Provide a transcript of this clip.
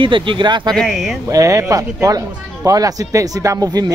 De graça pra olha se dá movimento.